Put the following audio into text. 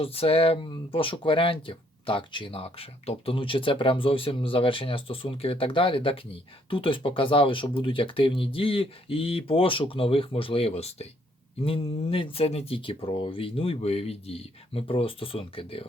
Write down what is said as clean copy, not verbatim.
Це пошук варіантів, так чи інакше. Тобто, ну чи це прям зовсім завершення стосунків і так далі, так ні. Тут ось показали, що будуть активні дії і пошук нових можливостей. І це не тільки про війну і бойові дії, ми про стосунки дивимося.